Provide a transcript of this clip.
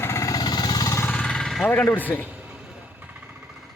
அதை கண்டுபிடிச்சிட்டேன்.